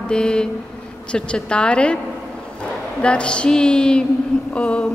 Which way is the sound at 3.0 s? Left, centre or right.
Centre.